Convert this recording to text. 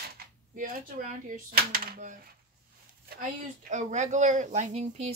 Yeah, it's around here somewhere, but I used a regular lightning piece.